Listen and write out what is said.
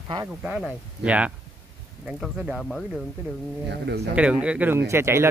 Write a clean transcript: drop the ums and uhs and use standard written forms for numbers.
Phá cục đá này. Dạ. Đang cho cái đờ mở cái đường Cái đường xe chạy lên.